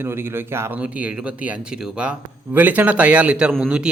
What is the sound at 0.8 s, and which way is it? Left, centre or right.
Speech, centre.